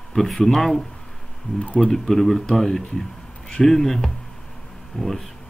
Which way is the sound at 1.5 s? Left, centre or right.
Left.